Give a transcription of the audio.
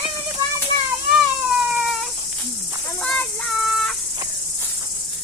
पडला.